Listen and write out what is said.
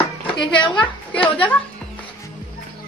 के होगा, क्या हो जाएगा?